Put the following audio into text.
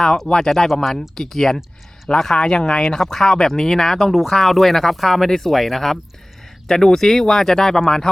ว่าจะได้ประมาณกี่เกวียน ราคายังไงนะครับ ข้าวแบบนี้นะ ต้องดูข้าวด้วยนะครับ ข้าวไม่ได้สวยนะครับ จะดูซิว่าจะได้ประมาณเท่า